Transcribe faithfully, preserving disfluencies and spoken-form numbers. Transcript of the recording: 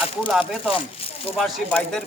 আকুল আবেদন প্রবাসী ভাইদের।